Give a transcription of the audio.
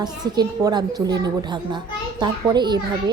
5 second পর আমি তুলে নেব ঢাকনা। তারপরে এভাবে।